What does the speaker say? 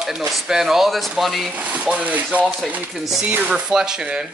And they'll spend all this money on an exhaust that you can see your reflection in.